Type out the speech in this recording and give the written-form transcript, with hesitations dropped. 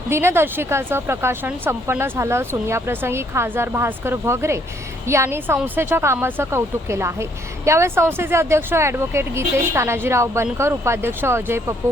दिनदर्शिकाचं प्रकाशन संपन्न झालं असून याप्रसंगी खासदार भास्कर भगरे यांनी संस्थेच्या कामाचं कौतुक केलं आहे. यावेळी संस्थेचे अध्यक्ष ॲडव्होकेट गीतेश तानाजीराव बनकर, उपाध्यक्ष अजय पप्पू.